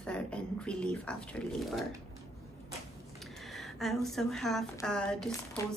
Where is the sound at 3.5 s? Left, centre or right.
Centre.